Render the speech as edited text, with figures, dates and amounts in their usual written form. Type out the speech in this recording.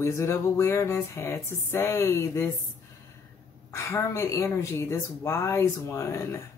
Wizard of Awareness had to say. This hermit energy, this wise one.